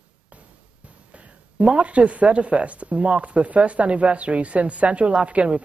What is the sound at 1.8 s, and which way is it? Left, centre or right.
Speech, right.